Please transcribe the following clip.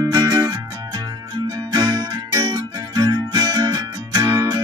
(no speech)